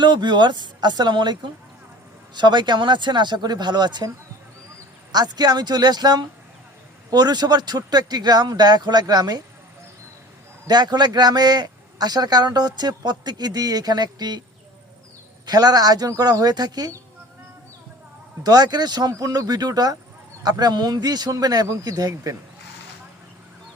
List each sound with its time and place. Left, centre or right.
0.0 s speech: right
5.1 s a man's voice: right
7.1 s a man's voice: right
10.7 s a man's voice: right
15.4 s speech: right
18.4 s speech: right